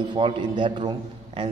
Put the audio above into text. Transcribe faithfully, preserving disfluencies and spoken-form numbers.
Default in that room. And.